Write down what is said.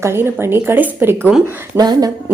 கல்யாணம் பண்ணி கடைசி வரைக்கும் நான்